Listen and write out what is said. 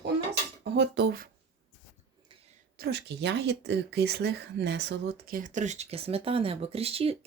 У нас готов. Трошки ягід кислих, не солодких, трошечки сметани або.